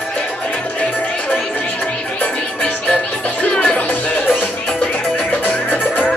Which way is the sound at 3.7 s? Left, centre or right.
Left.